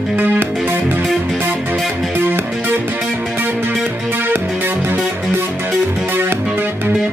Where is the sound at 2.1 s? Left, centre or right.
Right.